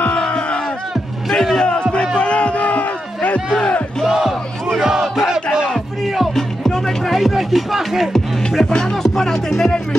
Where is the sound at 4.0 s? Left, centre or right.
Centre.